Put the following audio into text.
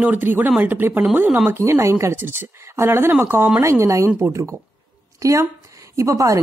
இன்னொரு 3 கூட மல்டிப்ளை பண்ணும்போது நமக்கு இங்க 9 கிடைச்சிருச்சு. அதனாலதான் நம்ம காமனா இங்க 9 போட்டிருக்கோம். கிளியர்? இப்ப பாருங்க.